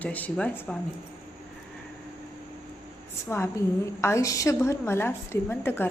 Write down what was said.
शिवाय स्वामी. स्वामी, आयुष्यभर मला श्रीमंत करा.